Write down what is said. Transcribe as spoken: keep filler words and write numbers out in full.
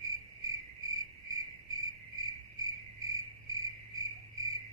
(no speech)